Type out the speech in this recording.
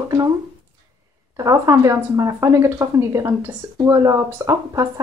Genommen. Darauf haben wir uns mit meiner Freundin getroffen, die während des Urlaubs aufgepasst hat.